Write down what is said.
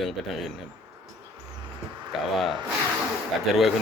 องไปทางอื่นครับ กะว่า กะจะรวยคน